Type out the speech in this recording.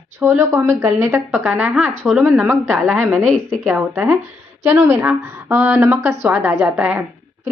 छोलों को हमें गलने तक पकाना है। हाँ, छोलों में नमक डाला है मैंने, इससे क्या होता है, चनों में ना नमक का स्वाद आ जाता है।